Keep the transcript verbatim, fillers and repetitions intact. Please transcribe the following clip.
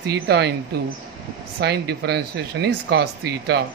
Theta into sine differentiation is cos theta.